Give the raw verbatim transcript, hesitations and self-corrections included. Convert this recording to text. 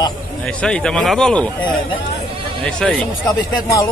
É isso aí, tá mandado o alô. É, né? É isso aí. Somos cabeças, pede um alô.